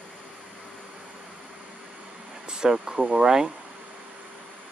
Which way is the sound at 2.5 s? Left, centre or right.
Centre.